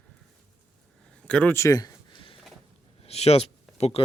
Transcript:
Короче, сейчас.